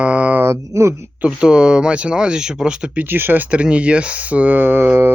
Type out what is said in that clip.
Ну, тобто мається на увазі, що просто PT шестерні є.